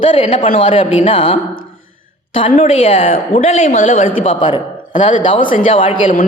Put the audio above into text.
புத்தர் என்ன பண்ணுவார் அப்படின்னா, தன்னுடைய உடலை முதல்ல வருத்தி பார்ப்பார். அதாவது தவம் செஞ்சால் வாழ்க்கையில்.